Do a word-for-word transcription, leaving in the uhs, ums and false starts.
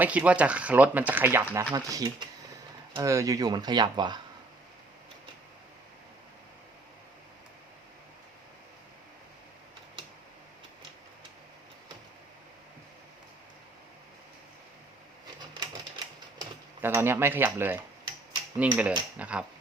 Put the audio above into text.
ไม่คิดว่าจะรถมันจะขยับนะเมื่อกี้ เออ อยู่ๆมันขยับว่ะ แต่ตอนนี้ไม่ขยับเลย นิ่งไปเลยนะครับ